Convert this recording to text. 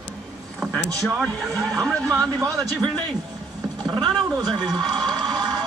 And shot, Amrit मान दी बहुत अच्छी fielding, run out हो सकती थी।